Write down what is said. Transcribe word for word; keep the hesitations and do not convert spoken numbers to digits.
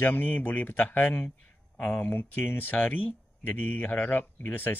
Jam ni boleh bertahan uh, mungkin sehari. Jadi harap-harap bila saya